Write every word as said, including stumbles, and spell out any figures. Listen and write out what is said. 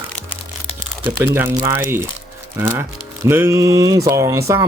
จะเป็นอย่างไร นะหนึ่งสองสาม